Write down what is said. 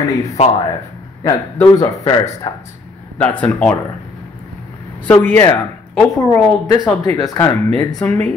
25. Yeah, those are fair stats. That's an otter. So yeah, overall, this update is kind of mids on me.